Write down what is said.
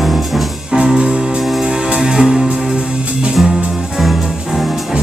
(no speech)